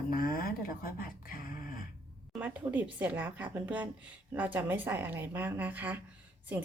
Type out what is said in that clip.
นะเดี๋ยวเราค่อยผัดค่ะ วัตถุดิบเสร็จแล้วค่ะเพื่อนๆ เราจะไม่ใส่อะไรมากนะคะ สิ่ง